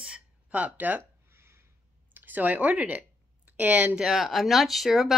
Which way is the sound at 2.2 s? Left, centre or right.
Right.